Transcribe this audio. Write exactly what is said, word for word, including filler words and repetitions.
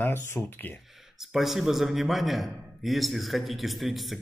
На сутки. Спасибо за внимание. Если хотите встретиться.